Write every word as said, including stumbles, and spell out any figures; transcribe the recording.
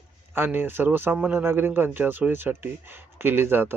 आणि सर्वसामान्य नागरिकांच्या सोयीसाठी केली जात.